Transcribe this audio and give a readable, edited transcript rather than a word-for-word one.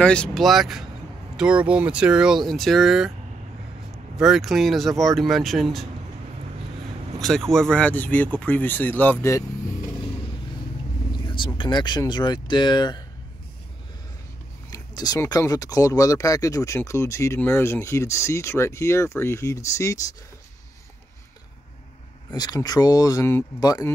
Nice black durable material interior. Very clean, as I've already mentioned. Looks like whoever had this vehicle previously loved it. Got some connections right there. This one comes with the cold weather package, which includes heated mirrors and heated seats right here for your heated seats. Nice controls and buttons.